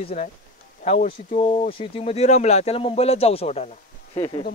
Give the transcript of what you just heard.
नाही. ह्या वर्षी तो शेतीमध्ये रमला, त्याला मुंबईलाच जाऊस वाटाना. तो.